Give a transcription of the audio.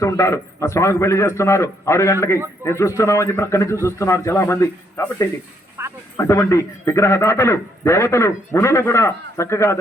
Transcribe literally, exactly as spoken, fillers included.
ఉంటారు. మా స్వామికి పెళ్లి చేస్తున్నారు ఆరు గంటలకి, నేను చూస్తున్నామని చెప్పి అక్కడి నుంచి చూస్తున్నారు చాలా మంది. కాబట్టి అటువంటి విగ్రహదాతలు, దేవతలు, మునులు కూడా చక్కగా.